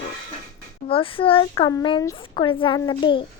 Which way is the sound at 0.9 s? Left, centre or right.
Left.